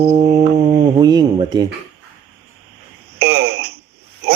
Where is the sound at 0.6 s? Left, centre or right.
Centre.